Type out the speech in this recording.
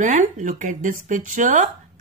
Look at this picture.